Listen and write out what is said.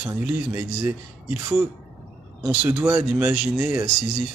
Fin du livre, mais il disait, on se doit d'imaginer Sisyphe.